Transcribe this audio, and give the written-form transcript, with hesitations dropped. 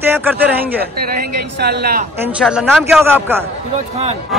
करते रहेंगे, करते रहेंगे इंशाअल्लाह। इंशाअल्लाह। नाम क्या होगा आपका? फिरोज खान।